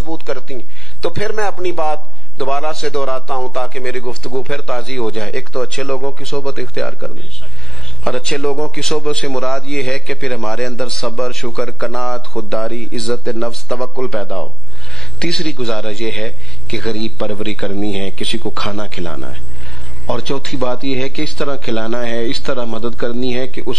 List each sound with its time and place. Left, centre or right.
0.0 s a man's voice: centre
3.7 s a man's voice: centre
9.3 s a man's voice: centre